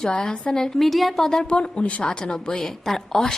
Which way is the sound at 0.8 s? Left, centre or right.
Centre.